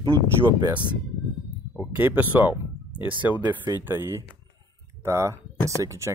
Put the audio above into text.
Explodiu a peça. Ok, pessoal? Esse é o defeito aí, tá? Pensei que tinha.